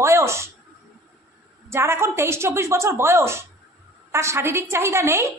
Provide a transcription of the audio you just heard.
বয়স, যার এখন 23-24 বছর বয়স, তার শারীরিক চাহিদা নেই?